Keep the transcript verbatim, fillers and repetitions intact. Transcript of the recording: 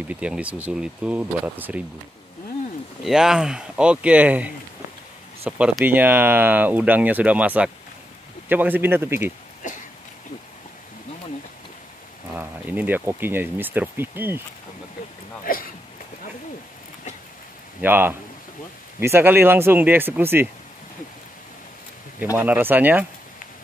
Bibit yang disusul itu dua ratus ribu. Ya, oke. Sepertinya udangnya sudah masak. Coba kasih pindah tuh, Piki. Nah, ini dia kokinya, Mister Piki. Ya, bisa kali langsung dieksekusi. Gimana rasanya?